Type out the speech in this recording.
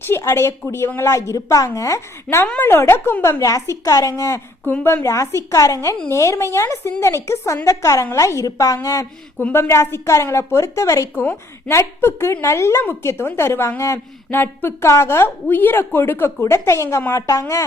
அடையக்கூடியவங்களா இருப்பாங்க நம்மளோட கும்பம் ராசிக்காரங்க. கும்பம் ராசிக்காரங்க நேர்மையான சிந்தனைக்கு சொந்தக்காரங்களா இருப்பாங்க. கும்பம் ராசிக்காரங்களை பொறுத்த வரைக்கும் நட்புக்கு நல்ல முக்கியத்துவம் தருவாங்க. நட்புக்காக உயிரை கொடுக்க கூட தயங்க மாட்டாங்க.